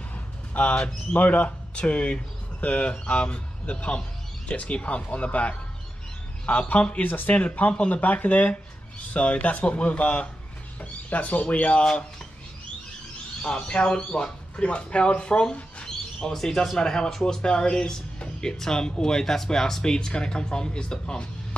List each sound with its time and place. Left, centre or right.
0.1 s a sound: left
1.1 s speech: left
6.7 s speech: left
7.1 s speech: left
7.3 s speech: left
13.4 s speech: left
15.8 s bird: left
16.3 s speech: centre
18.2 s music: left
18.6 s speech: centre